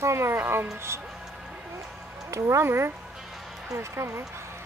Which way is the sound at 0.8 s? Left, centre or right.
Right.